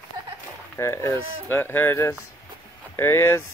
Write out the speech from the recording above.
Here it is. Look, here it is. Here he is.